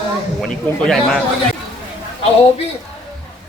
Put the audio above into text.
โอ้โหนี่กุ้งตัวใหญ่มาก เอาโหพี่